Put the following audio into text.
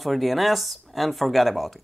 DNS and forget about it.